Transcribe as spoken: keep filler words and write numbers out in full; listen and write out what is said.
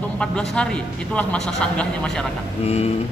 empat belas hari, itulah masa sanggahnya masyarakat. Hmm.